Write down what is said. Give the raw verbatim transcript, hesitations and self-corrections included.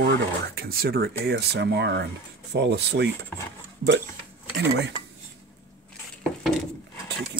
Or consider it A S M R and fall asleep. But anyway, taking